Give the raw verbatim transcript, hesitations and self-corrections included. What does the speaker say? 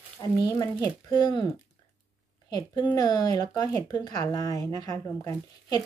อันนี้มันเห็ดผึ้ง เห็ดผึ้งเนย แล้วก็เห็ดผึ้งขาลายนะคะ รวมกันเห็ด